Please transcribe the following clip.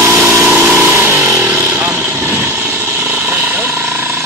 There we go.